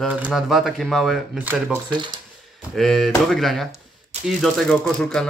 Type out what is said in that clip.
Na dwa takie małe mystery boxy do wygrania. I do tego koszulka.